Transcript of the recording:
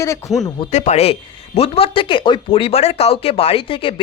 খুন হতে পারে। বুধবার থেকে ওই পরিবারের কাউকে বাড়ি থেকে।